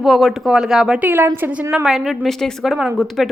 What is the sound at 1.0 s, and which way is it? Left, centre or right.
Speech, right.